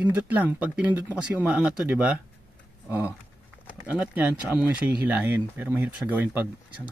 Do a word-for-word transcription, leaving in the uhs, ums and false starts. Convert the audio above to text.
Pindot lang. Pag pinindot mo kasi umaangat to, di ba? Oh. Pag angat niyan, tsaka mo nga siya hihilahin. Pero mahirap siya gawin pag isang